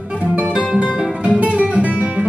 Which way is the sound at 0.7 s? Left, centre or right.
Right.